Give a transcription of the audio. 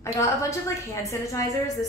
I got a bunch of like hand sanitizers. This